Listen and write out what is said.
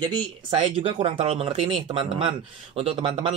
Jadi saya juga kurang terlalu mengerti nih teman-teman. Untuk teman-teman.